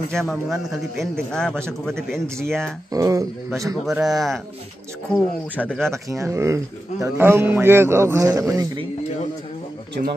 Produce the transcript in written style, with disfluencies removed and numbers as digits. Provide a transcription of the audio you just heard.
Ja mamungan kali be·en ding·a, basakobade be·en jria. Basakobara sko sa·dika dakenga.